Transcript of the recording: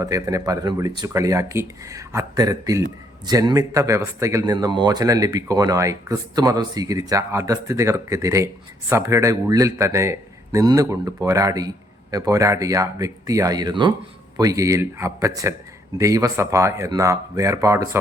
അദ്ദേഹത്തിനെ പലരും വിളിച്ചു കളിയാക്കി. അത്തരത്തിൽ ജന്മിത്ത വ്യവസ്ഥയിൽ നിന്ന് മോചനം ലഭിക്കുവാനായി ക്രിസ്തുമതം സ്വീകരിച്ച അധസ്ഥിതർക്കെതിരെ സഭയുടെ ഉള്ളിൽ തന്നെ നിന്നുകൊണ്ട് പോരാടിയ വ്യക്തിയായിരുന്നു പൊയ്കയിൽ അപ്പച്ചൻ. ദൈവസഭ എന്ന വേർപാട്.